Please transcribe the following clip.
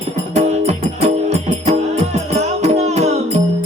राम नाम.